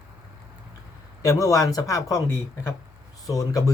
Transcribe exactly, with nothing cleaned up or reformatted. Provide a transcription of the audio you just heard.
แต่เมื่อวานสภาพคล่องดีนะครับ โซนกระบือ